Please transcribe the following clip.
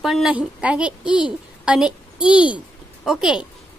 પણ નહીં, કારણ કે ઈ અને ઈ, ઓકે.